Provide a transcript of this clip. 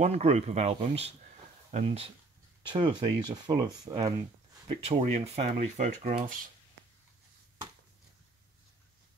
One group of albums, and two of these are full of Victorian family photographs.